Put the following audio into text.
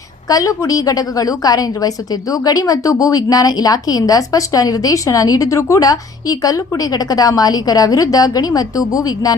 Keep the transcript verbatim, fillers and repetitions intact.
ಕಲ್ಲುಪುಡಿ ಘಟಕಗಳು ಕಾರ್ಯನಿರ್ವಹಿಸುತ್ತಿದ್ದು, ಗಣಿ ಮತ್ತು ಭೂವಿಜ್ಞಾನ ಇಲಾಖೆಯಿಂದ ಸ್ಪಷ್ಟ ನಿರ್ದೇಶನ ನೀಡಿದ್ರೂ ಕೂಡ ಈ ಕಲ್ಲುಪುಡಿ ಘಟಕದ ಮಾಲೀಕರ ವಿರುದ್ಧ ಗಣಿ ಮತ್ತು ಭೂವಿಜ್ಞಾನ.